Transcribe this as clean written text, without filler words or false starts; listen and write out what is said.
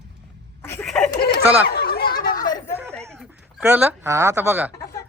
चला, कळलं? हा, आता बघा.